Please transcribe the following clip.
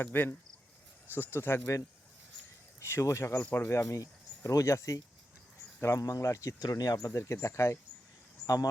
থাকবেন, সুস্থ থাকবেন। শুভ সকাল পর্বে আমি রোজ আসি, গ্রাম বাংলার চিত্র নিয়ে আপনাদেরকে দেখাই। আমার।